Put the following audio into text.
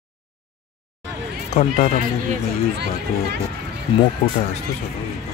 कन्टारा मुभीमा use भएको मखौटा जस्तो छ त हौ।